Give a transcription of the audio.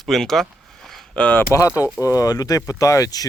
Спинка. Багато людей питають, чи